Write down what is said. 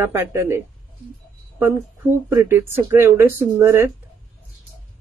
Pattern आहे, पण खूप प्रिटी, सगळे एवढे सुंदर आहेत.